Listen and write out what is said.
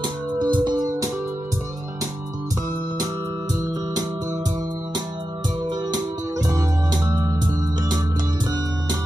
(no speech)